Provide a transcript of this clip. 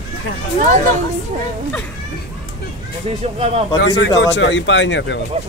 Position ka, ma'am. Sorry, coach, yung paa niya. Tiyo.